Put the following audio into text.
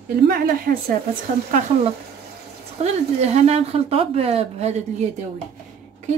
الماء على حسب، نبقى نخلط، تقدر هنا نخلطوه بهذا اليدوي. كاين.